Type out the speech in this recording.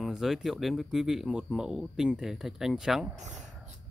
Giới thiệu đến với quý vị một mẫu tinh thể thạch anh trắng.